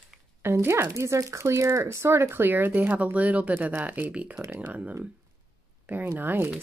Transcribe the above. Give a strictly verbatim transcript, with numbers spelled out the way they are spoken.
And yeah, these are clear, sort of clear. They have a little bit of that A B coating on them. Very nice.